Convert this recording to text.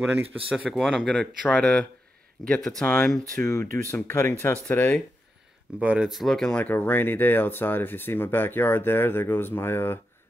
With any specific one. I'm gonna try to get the time to do some cutting tests today, but it's looking like a rainy day outside. If you see my backyard there, there goes my